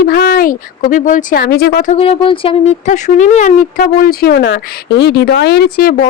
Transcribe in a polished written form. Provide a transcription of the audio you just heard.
ভাই। কবি বলছে আমি যে কথাগুলো বলছি আমি মিথ্যা শুনিনি আর মিথ্যা বলছিও না। এই হৃদয়ের চেয়ে বড়।